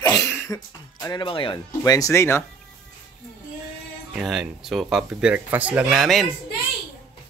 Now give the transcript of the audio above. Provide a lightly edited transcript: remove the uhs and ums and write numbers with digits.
Ano na ba ngayon? Wednesday, no? Yan. So, coffee breakfast lang namin. Thursday!